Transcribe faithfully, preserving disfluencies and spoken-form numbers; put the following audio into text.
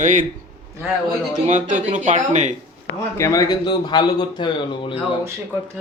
এই হ্যাঁ বলো। তোমার তো কোনো পার্ট নেই, ক্যামেরা কিন্তু ভালো করতে হবে বলো বলে দিলাম। হ্যাঁ অবশ্যই করতে।